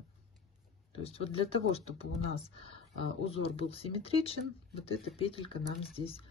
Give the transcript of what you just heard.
То есть вот для того, чтобы у нас узор был симметричен, вот эта петелька нам здесь